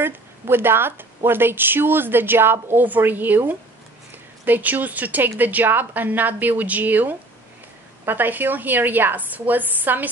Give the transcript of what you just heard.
With that, or they choose the job over you. They choose to take the job and not be with you. But I feel here, yes, was some